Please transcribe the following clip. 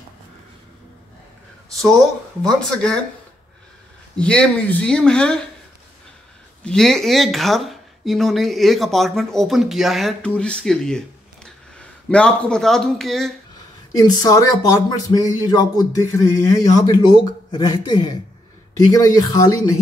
So once again ये museum है। ये एक घर इन्होंने एक अपार्टमेंट ओपन किया है टूरिस्ट के लिए। मैं आपको बता दूं कि इन सारे अपार्टमेंट्स में ये जो आपको दिख रहे हैं, यहाँ पे लोग रहते हैं, ठीक है ना, ये खाली नहीं।